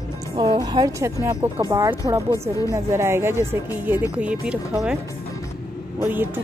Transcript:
और हर छत में आपको कबाड़ थोड़ा बहुत ज़रूर नज़र आएगा, जैसे कि ये देखो, ये भी रखा हुआ है और ये।